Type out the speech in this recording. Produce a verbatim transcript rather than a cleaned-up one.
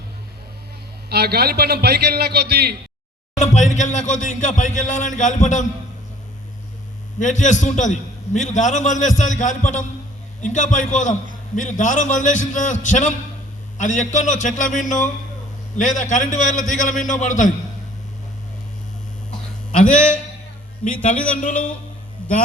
ఆ గాలిపటం పైకి వెళ్ళిన కొద్దీ, పైకి వెళ్ళిన కొద్దీ ఇంకా పైకి వెళ్ళాలని గాలిపటం వెయిట్ చేస్తూ ఉంటుంది. మీరు దారం వదిలేస్తే అది గాలిపటం ఇంకా పైకి పోదాం. మీరు దారం వదిలేసిన క్షణం అది ఎక్కడో చెట్ల మీదనో లేదా కరెంటు వైర్ల తీగల మీదనో పడుతుంది. అదే మీ తల్లిదండ్రులు.